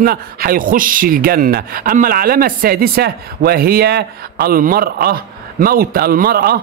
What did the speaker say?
هيخش الجنة. أما العلامة السادسة وهي المرأة، موت المرأة.